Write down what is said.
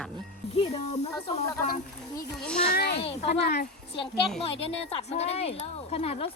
ที่เดิมแล้ว เขาซุ่มแล้วก็ต้องอยู่เงียบๆไงเพราะว่าเสียงแก๊กหน่อยเดียวเนี่ยสัตว์มันก็ได้ยินแล้ว ขนาดเรา